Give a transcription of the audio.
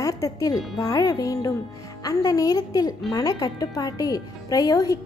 யதார்த்தத்தில் வாழ வேண்டும். அந்த நேரத்தில் மன கட்டுப்பாட்டை பிரயோகிக்க.